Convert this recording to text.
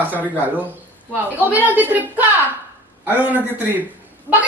Ng regalo. Wow. Ikaw ba nagtitrip ka? Ano nagtitrip? Bakit?